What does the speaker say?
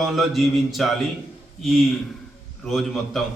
జీవించాలి ఈ రోజు మొత్తం.